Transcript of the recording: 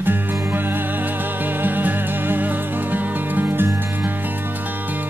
Well.